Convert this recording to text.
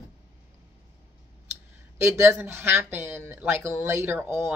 It doesn't happen like later on.